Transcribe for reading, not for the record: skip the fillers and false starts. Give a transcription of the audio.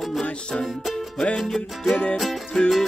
My son, when you did it through.